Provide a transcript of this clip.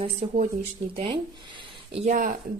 На сьогоднішній день я